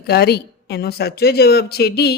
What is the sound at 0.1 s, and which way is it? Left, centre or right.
Speech, left.